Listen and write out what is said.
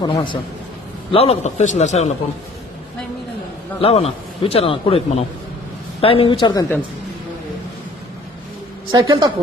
Phone माणसं लावला का तहसीलदार साहेबांना फोन? नाही, मी नाही. लावा ना, विचारा ना कुठे आहेत म्हणा. टायमिंग विचारते ना त्यांचं. साहेब, केलता.